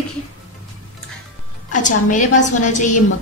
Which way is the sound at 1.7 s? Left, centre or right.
Left.